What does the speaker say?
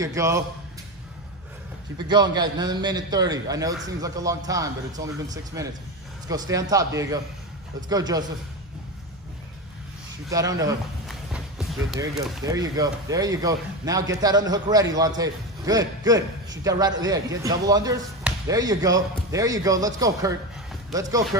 You go. Keep it going, guys. Another minute 30. I know it seems like a long time, but it's only been 6 minutes. Let's go. Stay on top, Diego. Let's go, Joseph. Shoot that underhook. Good. There you go. There you go. There you go. Now get that underhook ready, Lante. Good, good. Shoot that right there. Get double unders. There you go. There you go. Let's go, Kurt. Let's go, Kurt.